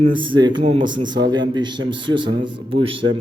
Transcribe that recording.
Size yakın olmasını sağlayan bir işlem istiyorsanız bu işlem